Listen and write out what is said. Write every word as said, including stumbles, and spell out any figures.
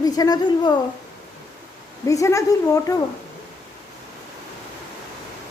বিছানা তুলবো, বিছানা তুলবো, ওঠো।